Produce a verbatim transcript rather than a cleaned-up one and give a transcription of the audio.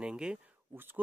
उसको।